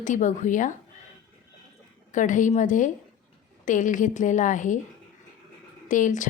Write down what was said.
ती बघूया. कढईमध्ये तेल घेतलेलं आहे. तेल.